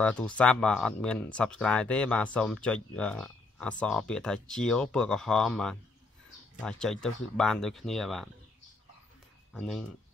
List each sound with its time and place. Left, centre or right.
0.0 s speech: centre
9.5 s speech: centre